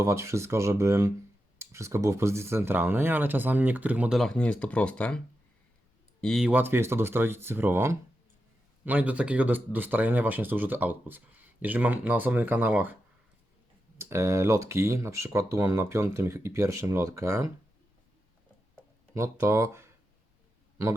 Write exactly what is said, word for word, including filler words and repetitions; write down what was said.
Wszystko, żeby wszystko było w pozycji centralnej, ale czasami w niektórych modelach nie jest to proste i łatwiej jest to dostroić cyfrowo. No i do takiego dos- dostrajania właśnie służy to outputs. Jeżeli mam na osobnych kanałach e, lotki, na przykład tu mam na piątym i pierwszym lotkę, no to mogę.